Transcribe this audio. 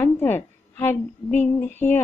Panther had been here.